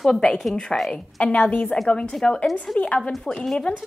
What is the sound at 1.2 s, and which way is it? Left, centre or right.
A woman's voice, left.